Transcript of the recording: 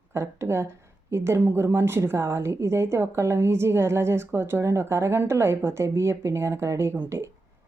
కరెక్ట్గా ఇద్దరు ముగ్గురు మనుషులు కావాలి. ఇదైతే ఒక్కళ్ళం ఈజీగా ఎలా చేసుకోవచ్చు చూడండి. ఒక అరగంటలో అయిపోతాయి బియ్యం పిండి కనుక రెడీగా ఉంటే.